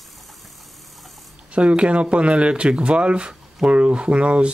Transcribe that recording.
So you can open electric valve or who knows.